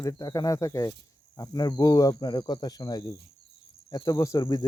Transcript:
টাকা না থাকে আপনার বউ আপনার কথা শোনাই দেবে, এত বছর বিদেশ।